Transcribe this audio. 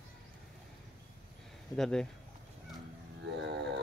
इधर देख।